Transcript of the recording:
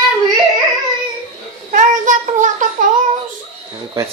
Where the platypus? Have a